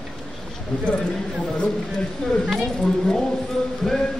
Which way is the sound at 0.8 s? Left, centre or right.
Left.